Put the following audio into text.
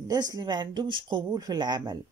الناس اللي ما عندهمش قبول في العمل.